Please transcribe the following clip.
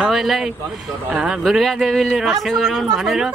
सबैलाई दुर्गा देवीले रक्षा गराउन् भनेर।